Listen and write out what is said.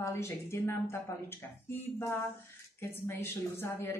Že kde nám tá palička chýba, keď sme išli uzavierky.